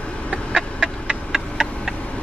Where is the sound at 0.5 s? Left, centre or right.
Right.